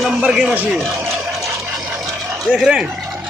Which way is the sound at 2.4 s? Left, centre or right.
Centre.